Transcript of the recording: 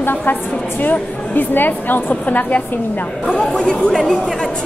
D'infrastructure, business et entrepreneuriat féminin. Comment voyez-vous la littérature?